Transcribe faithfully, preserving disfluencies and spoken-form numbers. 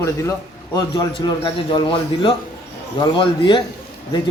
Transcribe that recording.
করে দিল। ও জল ছিল ওর কাছে, জলমল দিল, জলমল দিয়ে দেখছি।